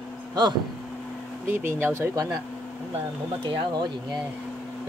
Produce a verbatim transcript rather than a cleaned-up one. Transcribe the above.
好，呢邊又水滾啦，咁啊冇乜技巧可言嘅。